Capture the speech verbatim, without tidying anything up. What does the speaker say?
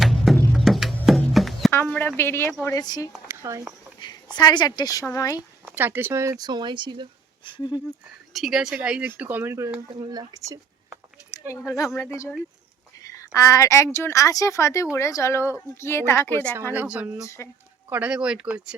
আমরা বেরিয়ে পড়েছি হয় সাড়ে চারটের সময়। চারটের সময় সময় ছিল। ঠিক আছে গাইজ, একটু কমেন্ট করে দাও কেমন লাগছে। এই হলো আমরা দুজন, আর একজন আছে ফতেপুরে, চলো গিয়ে তাকে দেখানো জন্য। কটা থেকে ওয়েট করছে।